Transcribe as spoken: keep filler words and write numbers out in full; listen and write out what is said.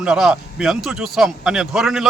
ఉన్నారా, మీ అంతు చూస్తాం అనే ధోరణిలో.